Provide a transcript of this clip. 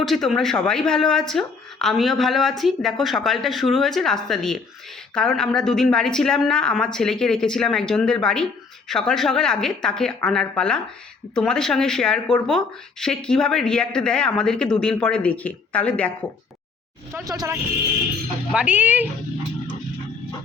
করছি তোমরা সবাই ভালো আছো, আমিও ভালো আছি। দেখো সকালটা শুরু হয়েছে রাস্তা দিয়ে, কারণ আমরা দুদিন বাড়ি ছিলাম না, আমার ছেলেকে রেখেছিলাম একজনদের বাড়ি। সকাল সকাল আগে তাকে আনার পালা। তোমাদের সঙ্গে শেয়ার করব সে কিভাবে রিয়্যাক্ট দেয় আমাদেরকে দুদিন পরে দেখে। তাহলে দেখো। চল চল চল বাড়ি।